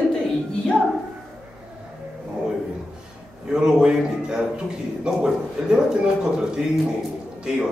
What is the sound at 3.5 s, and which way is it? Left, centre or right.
A man's voice, centre.